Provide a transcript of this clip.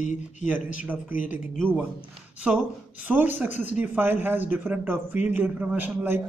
Here instead of creating a new one. So source XSD file has different field information like